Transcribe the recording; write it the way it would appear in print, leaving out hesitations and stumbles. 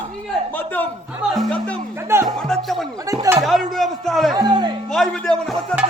மதம் கதம் படைத்தவன் யாருடைய அவஸ்தாலே? வாயு தேவன் அவசரத்தை.